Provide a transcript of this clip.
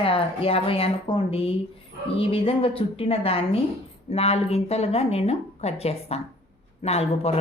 50 అనుకోండి. ఈ విధంగా చుట్టిన దాన్ని 4 ఇంతలుగా నేను కట్ చేస్తాను, 4 పొరలు.